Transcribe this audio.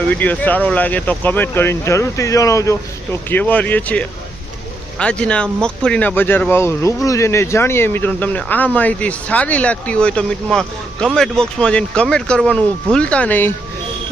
Video સારો લાગે તો કમેન્ટ કરીને જરૂરથી જણાવજો. તો કેવા રહે છે આજના મગફળીના બજાર ભાવ, રૂબરૂ જઈને જાણીએ. મિત્રો, તમને આ માહિતી સારી લાગતી હોય તો મિત્રમાં કમેન્ટ બોક્સમાં જઈને કમેન્ટ કરવાનું ભૂલતા નહીં.